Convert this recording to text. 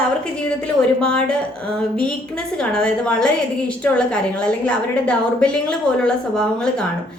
അവർക്ക് ജീവിതത്തിൽ ഒരുപാട് വീക്ക്നെസ് കാണും. അതായത് വളരെയധികം ഇഷ്ടമുള്ള കാര്യങ്ങൾ അല്ലെങ്കിൽ അവരുടെ ദൗർബല്യങ്ങൾ പോലുള്ള സ്വഭാവങ്ങൾ കാണും.